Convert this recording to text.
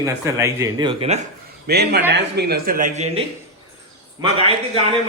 నచ్చితే లైక్ చేయండి, ఓకేనా? మెయిన్ మా డ్యాన్స్ మీకు నచ్చితే లైక్ చేయండి. మా గాయత్రి గానే.